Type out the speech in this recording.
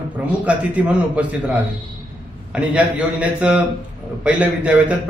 प्रमुख अतिथी म्हणून उपस्थित राहावे आणि या योजनेचं पहिलं विद्यावेतन.